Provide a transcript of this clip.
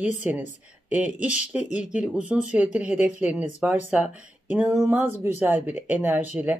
Değilseniz, işle ilgili uzun süredir hedefleriniz varsa inanılmaz güzel bir enerjiyle.